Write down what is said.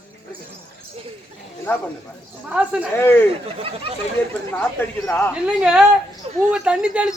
என்ன பண்ணுவ? வாசனை. ஏய், சரியா இப்ப நாத்தடிக்குதுடா. இல்லைங்க, பூவை தண்ணி தெளிச்சு.